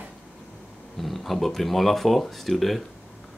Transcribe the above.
How about premolar 4? Still there?